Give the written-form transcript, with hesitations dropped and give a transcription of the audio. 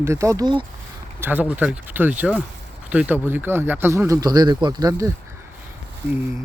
근데 떠도 자석으로 다 이렇게 붙어 있죠. 붙어 있다 보니까 약간 손을 좀 더 대야 될 것 같긴 한데.